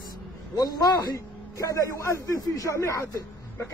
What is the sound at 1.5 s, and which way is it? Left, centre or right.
A man's voice, left.